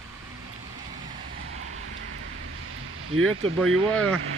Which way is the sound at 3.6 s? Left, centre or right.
Right.